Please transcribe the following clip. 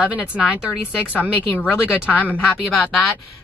It's 9:36, so I'm making really good time. I'm happy about that.